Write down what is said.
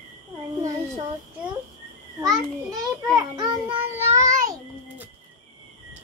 I showed you. What neighbor on the line?